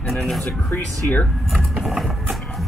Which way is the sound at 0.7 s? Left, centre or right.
Left.